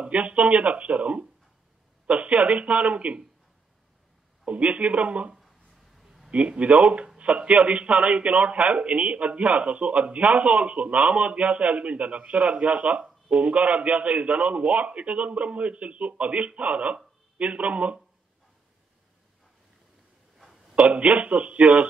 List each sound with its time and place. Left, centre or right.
0.0 s a man's voice: right
4.5 s a man's voice: right
5.9 s a sound: centre
6.3 s a man's voice: right
20.7 s a man's voice: right